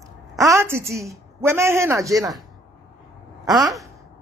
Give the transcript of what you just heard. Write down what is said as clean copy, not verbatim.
Ah, Titi, wẹ mẹ hẹn na je na. Ah?